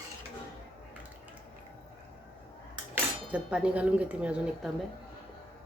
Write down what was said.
त्याच्यात पाणी घालून घेते मी अजून एक तांब्या.